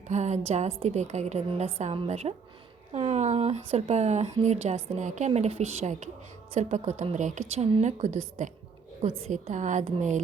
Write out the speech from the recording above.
ಜಾಸ್ತಿ ಬೇಕಾಗಿರೋದ್ರಿಂದ ಸಾಂಬಾರು ಸ್ವಲ್ಪ ನೀರು ಜಾಸ್ತಿನೇ ಹಾಕಿ, ಆಮೇಲೆ ಫಿಶ್ ಹಾಕಿ, ಸ್ವಲ್ಪ ಕೊತ್ತಂಬರಿ ಹಾಕಿ ಚೆನ್ನಾಗಿ ಕುದಿಸ್ದೆ. ಕುದಿಸಿದ್ದಾದಮೇಲೆ.